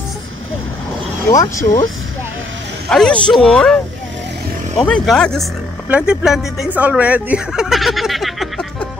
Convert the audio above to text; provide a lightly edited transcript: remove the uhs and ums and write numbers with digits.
You want shoes? Are you sure? Oh my God, there's plenty, plenty things already.